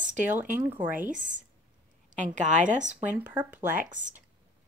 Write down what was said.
Still in grace and guide us when perplexed.